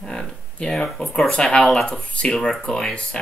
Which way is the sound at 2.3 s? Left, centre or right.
Centre.